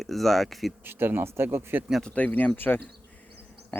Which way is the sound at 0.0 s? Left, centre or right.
Centre.